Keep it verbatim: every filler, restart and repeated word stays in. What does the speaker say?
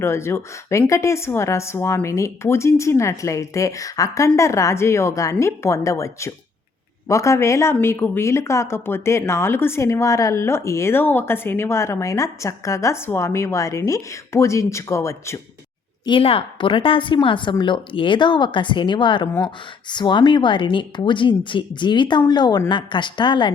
రోజు వెంకటేశ్వర స్వామిని పూజించినట్లయితే అఖండ రాజయోగాన్ని పొందవచ్చు. ఒకవేళ మీకు వీలు కాకపోతే నాలుగు శనివారాల్లో ఏదో ఒక శనివారమైనా చక్కగా స్వామివారిని పూజించుకోవచ్చు. ఇలా పురటాసి మాసంలో ఏదో ఒక శనివారము స్వామివారిని పూజించి జీవితంలో ఉన్న కష్టాలన్నీ.